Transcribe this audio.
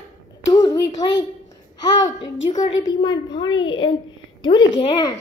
Dude, we play. How? You gotta be my pony and do it again.